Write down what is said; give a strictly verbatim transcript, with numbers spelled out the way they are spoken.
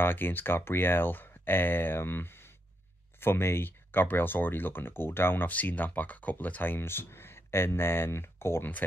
Against Gabriel. Um, for me, Gabriel's already looking to go down. I've seen that back a couple of times. And then Gordon